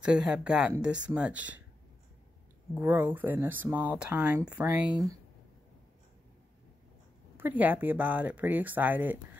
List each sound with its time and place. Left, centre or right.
0.0 s speech: centre
2.7 s speech: centre
7.3 s speech: centre